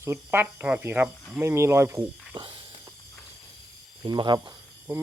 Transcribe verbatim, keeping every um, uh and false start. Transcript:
สุดปัดฮอดพี่ครับ ไม่มีรอยผุ เห็นไหมครับ